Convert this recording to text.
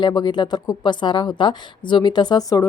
बघितला तर खूप पसारा होता, जो मी तसाच सोडून.